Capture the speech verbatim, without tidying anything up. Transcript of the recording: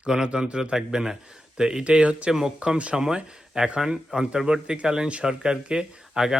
গণতন্ত্র থাকবে না। তো এটাই হচ্ছে মোক্ষম সময়। এখন অন্তর্বর্তীকালীন সরকারকে আগামী।